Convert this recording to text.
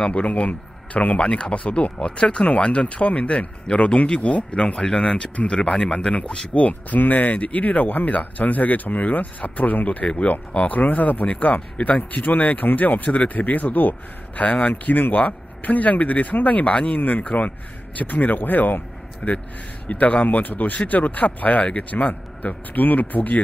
뭐 이런 건 저런 건 많이 가봤어도 트랙터는 완전 처음인데 여러 농기구 이런 관련한 제품들을 많이 만드는 곳이고 국내 이제 1위라고 합니다. 전 세계 점유율은 4% 정도 되고요. 그런 회사다 보니까 일단 기존의 경쟁 업체들에 대비해서도 다양한 기능과 편의 장비들이 상당히 많이 있는 그런 제품이라고 해요. 근데 이따가 한번 저도 실제로 타봐야 알겠지만 눈으로 보기에.